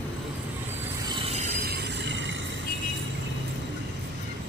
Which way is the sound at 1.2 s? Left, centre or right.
Right.